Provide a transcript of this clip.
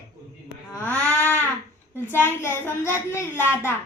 हा, तुला सांगितलं समजत नाही तुला आता.